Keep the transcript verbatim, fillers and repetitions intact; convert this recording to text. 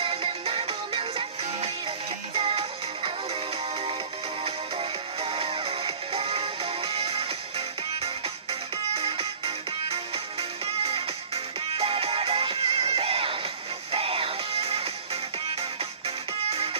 날 보면 자꾸 이렇게 또.